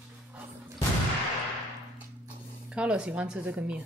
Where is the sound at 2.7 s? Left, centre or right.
Centre.